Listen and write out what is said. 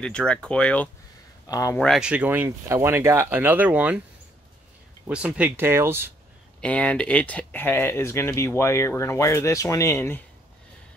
Direct coil. We're actually going, I went and got another one with some pigtails, and it is going to be wired. We're going to wire this one in.